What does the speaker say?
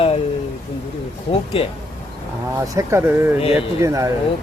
분들이 곱게 아, 색깔을 예쁘게 날.